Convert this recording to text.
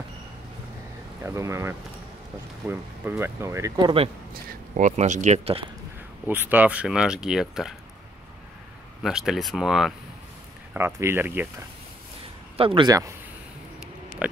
Я думаю, мы будем побивать новые рекорды. Вот наш Гектор. Уставший наш Гектор. Наш талисман. Ротвейлер Гектор. Так, друзья.